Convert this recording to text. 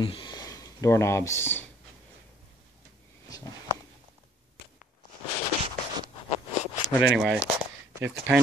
doorknobs. So. But anyway, if the paint